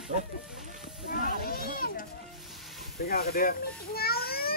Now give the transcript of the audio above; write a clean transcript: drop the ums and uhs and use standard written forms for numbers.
Tinggal ke dia.